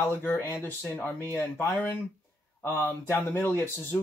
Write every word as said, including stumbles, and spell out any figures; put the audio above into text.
Gallagher, Anderson, Armia, and Byron. Um, down the middle, you have Suzuki.